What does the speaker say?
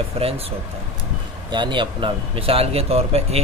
Reference होता है, यानी अपना। मिसाल के तौर पे।